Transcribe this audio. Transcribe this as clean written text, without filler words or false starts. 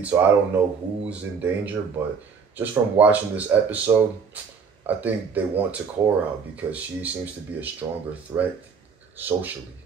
So I don't know who's in danger, but just from watching this episode, I think they want Tecora out because she seems to be a stronger threat socially.